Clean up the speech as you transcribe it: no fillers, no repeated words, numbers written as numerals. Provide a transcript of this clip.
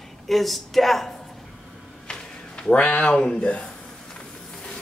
Is death. Round.